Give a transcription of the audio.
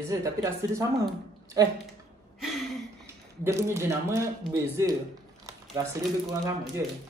Beza, tapi rasa dia sama. Eh, dia punya jenama beza. Rasa dia lebih kurang sama je.